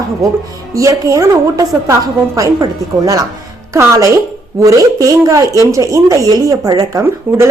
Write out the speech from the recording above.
இயற்கையான ஊட்டச்சத்தாகவும் பயன்படுத்திக் கொள்ளலாம். காலை ஒரே தேங்காய் என்ற இந்த எளிய பழக்கம் உடல்